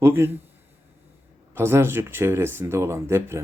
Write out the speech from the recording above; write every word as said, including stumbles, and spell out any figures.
Bugün Pazarcık çevresinde olan deprem.